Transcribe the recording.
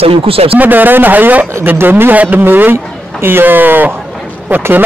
Ayuu ku saabsan. Ma dheeraynahayo, guddoomiyaha dhameeyey iyo wakiila.